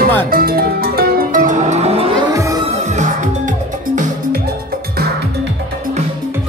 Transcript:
Man.